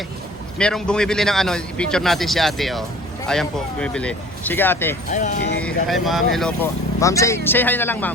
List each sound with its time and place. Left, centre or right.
0.6 s speech: centre
5.1 s speech: left
5.5 s speech: centre